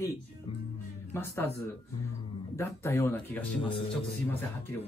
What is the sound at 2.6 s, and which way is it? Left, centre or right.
Speech, centre.